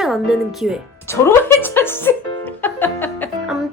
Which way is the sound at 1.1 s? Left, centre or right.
Centre.